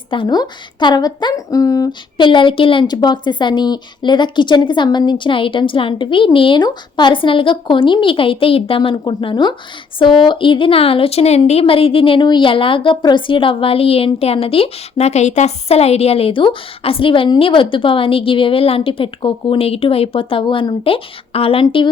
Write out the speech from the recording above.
ఇస్తాను. తర్వాత పిల్లలకి లంచ్ బాక్సెస్ అని లేదా కిచెన్కి సంబంధించిన ఐటమ్స్ లాంటివి నేను పర్సనల్గా కొని మీకైతే ఇద్దామనుకుంటున్నాను. సో ఇది నా ఆలోచన అండి. మరి ఇది నేను ఎలాగ ప్రొసీడ్ అవ్వాలి ఏంటి అన్నది నాకైతే అస్సలు ఐడియా లేదు. అసలు ఇవన్నీ వద్దు భవాని, గివ్ అవే లాంటివి పెట్టుకోకు, నెగిటివ్ అయిపోతావు అని ఉంటే అలాంటివి.